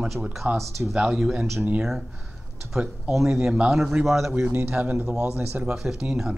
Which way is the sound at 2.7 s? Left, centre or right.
Centre.